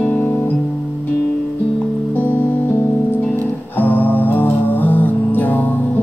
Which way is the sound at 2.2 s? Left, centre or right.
Left.